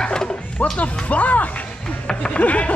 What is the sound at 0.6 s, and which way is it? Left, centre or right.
Speech, left.